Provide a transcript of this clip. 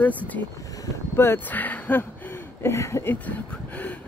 University, but it.